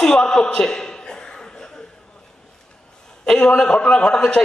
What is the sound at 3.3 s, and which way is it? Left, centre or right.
Speech, centre.